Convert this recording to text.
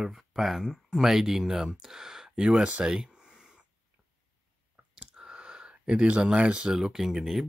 Pen made in USA. It is a nice looking nib.